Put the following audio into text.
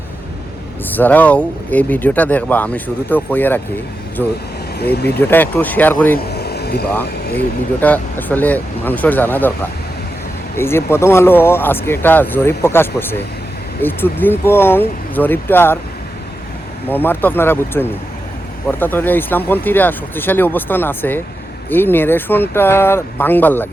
যারাও এই ভিডিওটা দেখবা, আমি শুরুতেও কইয়া রাখি যে এই ভিডিওটা একটু শেয়ার করে দিবা। এই ভিডিওটা আসলে মানুষের জানা দরকার। এই যে প্রথম আলো আজকে একটা জরিপ প্রকাশ করছে, এই চুদলিংপং জরিপটার মর্মার্থ আপনারা বুঝছেন, অর্থাৎ হলে ইসলামপন্থীরা শক্তিশালী অবস্থান আছে, এই নেরেশনটার বাংবার লাগে।